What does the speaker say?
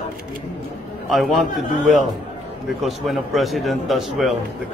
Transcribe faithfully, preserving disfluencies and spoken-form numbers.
I want to do well because when a president does well, the